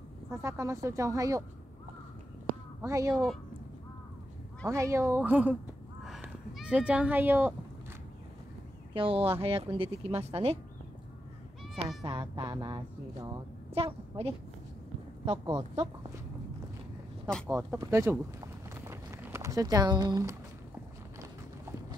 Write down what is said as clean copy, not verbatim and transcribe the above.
笹かましろちゃんおはよう。おはよう。おはよう。しろちゃんおはよう。今日は早くに出てきましたね。笹かましろちゃん、おいで。とことこ。とことこ。大丈夫？しろちゃん。